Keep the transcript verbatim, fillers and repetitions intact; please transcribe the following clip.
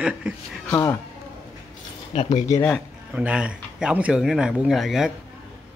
Ha. Đặc biệt vậy đó. Nè, cái ống sườn đó nè, buông ra là rớt.